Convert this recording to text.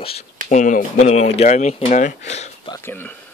When they want to go me, you know. Fucking.